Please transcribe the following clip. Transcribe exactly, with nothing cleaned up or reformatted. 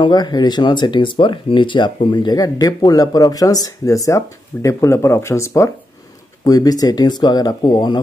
होगा additional settings पर, नीचे आपको मिल जाएगा डेवलपर ऑप्शंस। जैसे आप डेवलपर ऑप्शंस पर कोई भी सेटिंग्स को अगर आपको ऑन ऑफ।